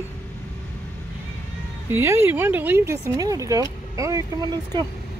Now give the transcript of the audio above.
Yeah, you wanted to leave just a minute ago. All right, come on, let's go.